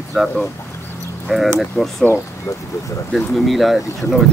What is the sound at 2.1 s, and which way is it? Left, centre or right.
Speech, right.